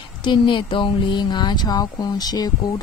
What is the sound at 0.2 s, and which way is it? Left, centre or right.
A woman's voice, left.